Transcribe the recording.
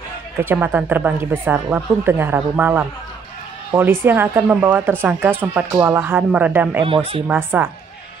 Kecamatan Terbanggi Besar, Lampung Tengah, Rabu malam. Polisi yang akan membawa tersangka sempat kewalahan meredam emosi massa.